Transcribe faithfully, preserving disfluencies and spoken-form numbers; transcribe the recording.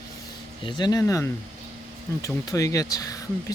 예전에는 중투 이게 참.